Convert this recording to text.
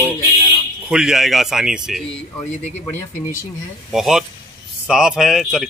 खुल जाएगा आसानी से। जी। और ये देखिए बढ़िया फिनिशिंग है, बहुत साफ है सर।